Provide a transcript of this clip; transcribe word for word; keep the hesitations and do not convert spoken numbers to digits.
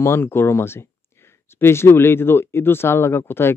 Eman gorom ase, specially hoile etu toh etu saal laga kotha.